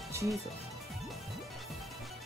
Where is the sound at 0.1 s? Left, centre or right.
Centre.